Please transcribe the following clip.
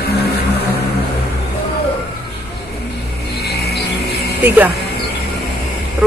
3.